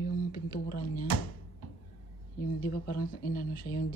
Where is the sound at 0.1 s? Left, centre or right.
Left.